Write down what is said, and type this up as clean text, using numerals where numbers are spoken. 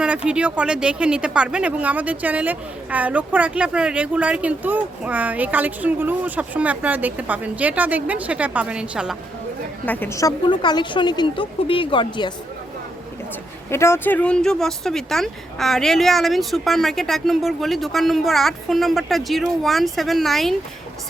আপনারা ভিডিও কলে দেখে নিতে পারবেন এবং আমাদের চ্যানেলে লক্ষ্য রাখলে আপনারা রেগুলার কিন্তু এই কালেকশনগুলো সবসময় আপনারা দেখতে পাবেন, যেটা দেখবেন সেটা পাবেন ইনশাল্লাহ। দেখেন সবগুলো কালেকশনই কিন্তু খুবই গর্জিয়াস, ঠিক আছে। এটা হচ্ছে রুঞ্জু বস্ত্রবিতান, রেলওয়ে আলামিন সুপার মার্কেট, 1 নম্বর গলি, দোকান নম্বর 8, ফোন নম্বরটা 0179।